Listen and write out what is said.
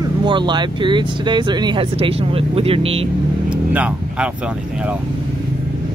More live periods today. Is there any hesitation with your knee? No, I don't feel anything at all.